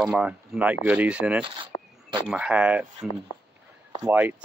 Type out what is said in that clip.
All my night goodies in it, like my hat and lights.